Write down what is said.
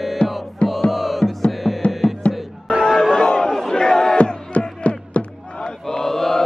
I'll follow the city. Follow.